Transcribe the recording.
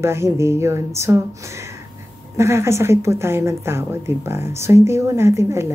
Hindi yun. So, nakakasakit po tayo ng tao, di ba? So, hindi ho natin alam.